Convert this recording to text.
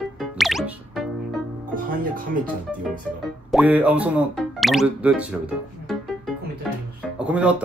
どうしました？ご飯屋亀ちゃんっていうお店が。あ、その、なんで、どうやって調べたの？コメントにありました。あ、コメントあっ